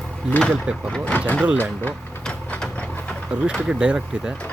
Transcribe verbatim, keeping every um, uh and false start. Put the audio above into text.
Legal paper, general land, ರಿಜಿಸ್ಟ್ರಿಗೆ direct ಇದೆ.